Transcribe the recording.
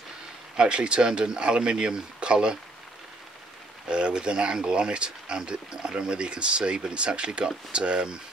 I actually turned an aluminium collar with an angle on it, and I don't know whether you can see, but it's actually got